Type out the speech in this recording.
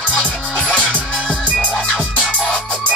(no speech)